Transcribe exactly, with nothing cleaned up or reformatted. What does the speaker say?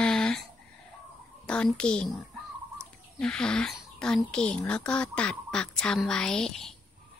ตอนกิ่ง นะคะตอนกิ่งแล้วก็ตัดปักชำไว้